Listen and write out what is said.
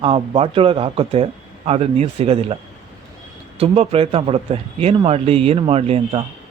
ಆ ಬಾಟ್ಲೊಳಗೆ ಹಾಕುತ್ತೆ, ಆದರೆ ನೀರು ಸಿಗೋದಿಲ್ಲ. ತುಂಬ ಪ್ರಯತ್ನ ಪಡುತ್ತೆ, ಏನು ಮಾಡಲಿ ಏನು ಮಾಡಲಿ ಅಂತ.